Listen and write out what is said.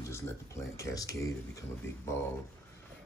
Just let the plant cascade and become a big ball.